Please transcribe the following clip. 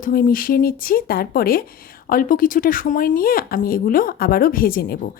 প্রথমে মিশিয়ে নিচ্ছি, তারপরে অল্প কিছুটা সময় নিয়ে আমি এগুলো আবারও ভেজে নেব।